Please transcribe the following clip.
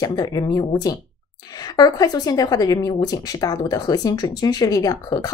的人民武警。而快速现代化的人民武警是大陆的核心准军事力量和抗。